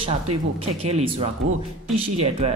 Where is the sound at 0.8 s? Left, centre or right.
Centre.